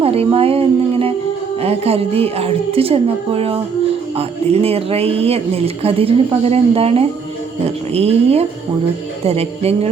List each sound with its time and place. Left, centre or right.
0.0 s speech: right